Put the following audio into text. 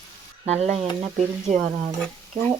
நல்லா எண்ணெய் பிரிஞ்சு வர வரைக்கும்.